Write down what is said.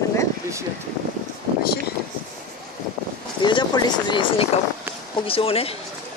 거야? 몇 시야? 몇 시? 여자 폴리스들이 있으니까 보기 좋으네.